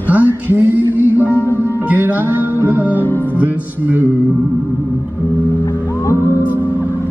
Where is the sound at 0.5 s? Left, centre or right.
Right.